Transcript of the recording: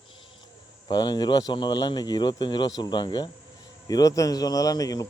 15 ரூபா சொன்னதெல்லாம் இன்றைக்கி 25 ரூபா சொல்கிறாங்க. 25 சொன்னதெல்லாம் இன்றைக்கி.